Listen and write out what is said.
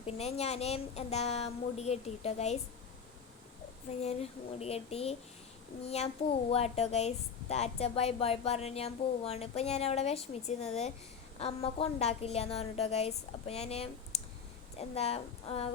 പിന്നെ ഞാൻ എന്താ മുടി കെട്ടിട്ടോ ഗൈസ്. അപ്പം ഞാൻ മുടി കെട്ടി ഇനി ഞാൻ പോവാട്ടോ guys. Tata bye bye പറഞ്ഞ് ഞാൻ പോവാണ്. ഇപ്പം ഞാൻ അവിടെ വിഷമിച്ചിരുന്നത് അമ്മ കൊണ്ടാക്കില്ല എന്ന് പറഞ്ഞിട്ടോ ഗൈസ്. അപ്പോൾ ഞാൻ എന്താ.